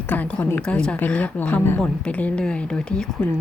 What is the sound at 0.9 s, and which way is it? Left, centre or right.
A woman's voice, left.